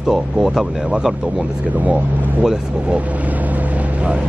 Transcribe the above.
とこう多分ね、わかると思うんですけども、ここです、ここ。はい。